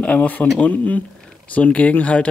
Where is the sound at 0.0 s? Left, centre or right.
Left.